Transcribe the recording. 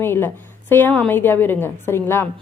இல்லை, செய்யாமல் அமைதியாகவே இருங்க, சரிங்களா?